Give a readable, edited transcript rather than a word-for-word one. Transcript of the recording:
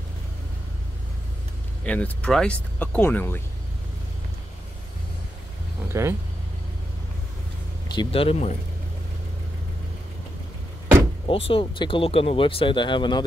And it's priced accordingly. Okay? Keep that in mind. Also, take a look on the website. I have another